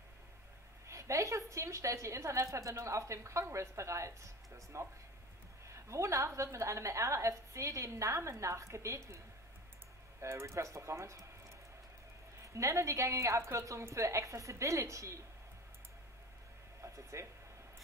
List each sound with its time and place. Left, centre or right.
0.8 s a woman's voice: right
10.4 s a woman's voice: right
12.5 s a woman's voice: right
16.8 s speech: right